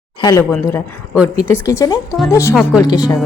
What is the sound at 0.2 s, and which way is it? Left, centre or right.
Speech, centre.